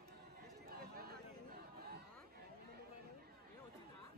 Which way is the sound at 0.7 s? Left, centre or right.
Right.